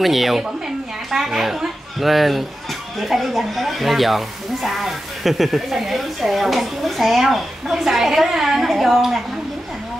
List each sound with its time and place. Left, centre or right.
0.0 s a woman's voice: centre